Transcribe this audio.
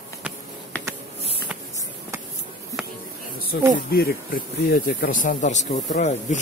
Высокий берег предприятия Краснодарского края.